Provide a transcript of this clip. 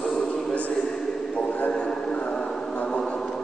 Rozhodnutí mezi Bohem a mamonem.